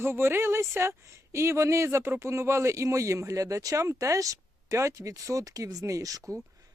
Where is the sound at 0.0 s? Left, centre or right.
Right.